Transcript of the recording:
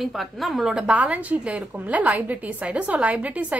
பார்த்தோம்னா நம்மளோட பேலன்ஸ் ஷீட்ல இருக்கும்ல liability side. So liability side.